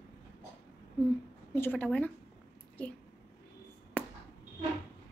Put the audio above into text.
ये जो फटा हुआ है ना ये।